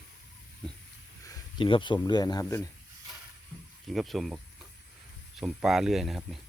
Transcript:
กินกับสมเรื่อยนะครับเด้อนี่ กินกับสมบัก สมปลาเรื่อยนะครับนี่